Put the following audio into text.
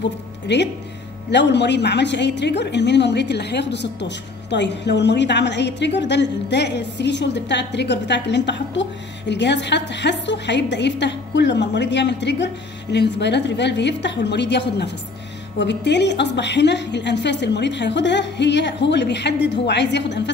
Rate. لو المريض ما عملش اي trigger، ال minimum rate اللي هياخده 16. طيب لو المريض عمل اي trigger، ده ال threshold بتاع ال trigger بتاعك اللي انت حاطه، الجهاز حسه، هيبدا يفتح. كل ما المريض يعمل trigger ال inspiratory valve يفتح والمريض ياخد نفس، وبالتالي أصبح هنا الانفاس المريض هياخدها هو اللي بيحدد هو عايز ياخد أنفاس.